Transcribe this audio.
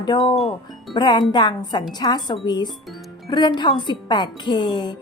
โด แบรนด์ดังสัญชาติสวิส เรือนทอง 18K